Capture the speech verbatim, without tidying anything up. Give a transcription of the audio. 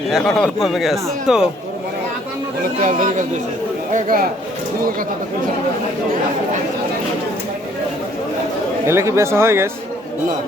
এখন আবার কমে গেছে তো। এলে কি বেচা হয়ে গেছে? না।